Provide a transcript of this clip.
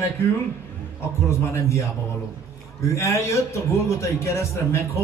Menekül, akkor az már nem hiába való. Ő eljött a Golgotai keresztre, meghalt.